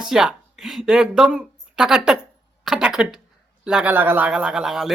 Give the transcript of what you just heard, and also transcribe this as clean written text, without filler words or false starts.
एकदम टकाटक खटाखट लागा लागा लागा लागा लागा.